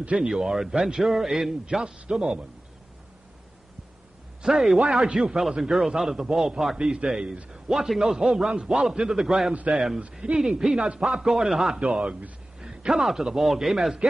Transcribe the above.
Continue our adventure in just a moment. Say, why aren't you fellas and girls out at the ballpark these days, watching those home runs walloped into the grandstands, eating peanuts, popcorn, and hot dogs? Come out to the ball game as